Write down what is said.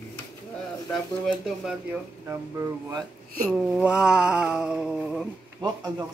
Wow, number 1 to, mami, oh. Number 1. Wow. Walk, ang.